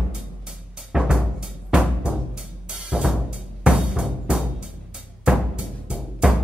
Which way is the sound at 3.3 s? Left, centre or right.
Centre.